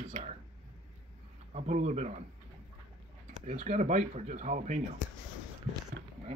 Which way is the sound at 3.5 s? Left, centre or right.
Right.